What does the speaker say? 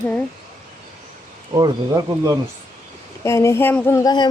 Orada da kullanırsın. Yani hem bunda hem